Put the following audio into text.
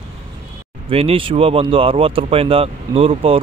ವೆನಿಶ್ ಹೂವು ಬಂದು 60 ರೂಪಾಯಿಂದ 100 ರೂಪಾಯಿವರೆಗೂ.